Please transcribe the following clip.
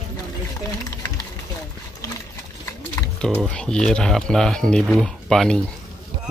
तो ये रहा अपना नींबू पानी।